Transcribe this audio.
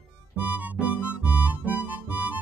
(no speech)